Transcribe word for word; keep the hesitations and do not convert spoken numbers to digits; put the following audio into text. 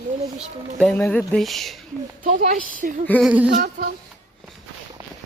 Böyle bir şey B M W beş. Tofaş. Kartal.